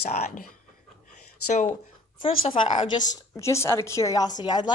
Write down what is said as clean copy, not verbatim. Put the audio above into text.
Sad. So first off, I just out of curiosity, I'd